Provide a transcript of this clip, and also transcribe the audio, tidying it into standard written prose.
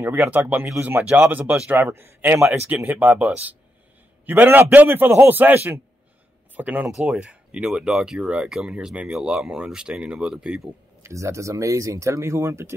We got to talk about me losing my job as a bus driver and my ex getting hit by a bus. You better not bill me for the whole session. Fucking unemployed. You know what, Doc? You're right. Coming here's made me a lot more understanding of other people. That is amazing. Tell me who in particular.